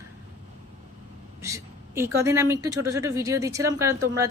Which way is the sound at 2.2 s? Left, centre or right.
Centre.